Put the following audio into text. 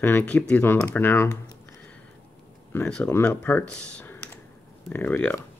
I'm going to keep these ones on for now. Nice little metal parts. There we go.